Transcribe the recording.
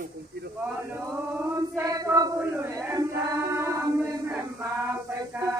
Ngolum seko bulu emla mema peka.